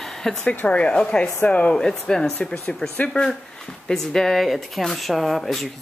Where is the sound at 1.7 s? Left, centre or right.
Centre.